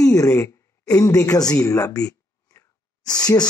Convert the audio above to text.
Lire endecasillabi. Si è.